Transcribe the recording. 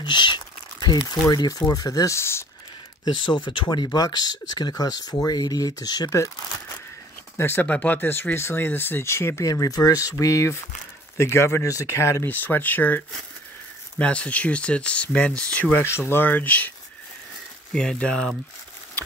Paid $4.84 for this. This sold for 20 bucks. It's going to cost $4.88 to ship it. Next up, I bought this recently. This is a Champion Reverse Weave, the Governor's Academy sweatshirt, Massachusetts, men's 2 extra large. And